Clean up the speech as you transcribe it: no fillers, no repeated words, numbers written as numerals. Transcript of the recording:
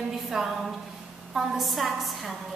Can be found on the sax handle.